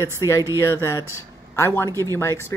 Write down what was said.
It's the idea that I want to give you my experience.